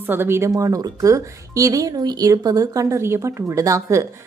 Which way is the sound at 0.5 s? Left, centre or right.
Right.